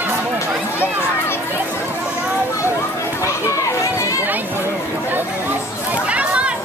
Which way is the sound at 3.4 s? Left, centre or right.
Left.